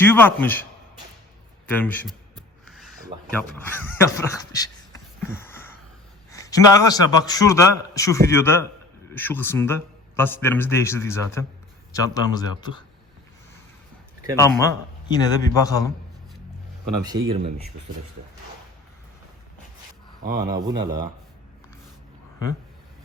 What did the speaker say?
Çivi batmış dermişim. Allah. Yaprakmış. Şimdi arkadaşlar bak şurada şu videoda şu kısımda lastiklerimizi değiştirdik zaten. Jantlarımızı yaptık. Temiz. Ama yine de bir bakalım. Buna bir şey girmemiş bu süreçte. Ana bu ne la? Hı?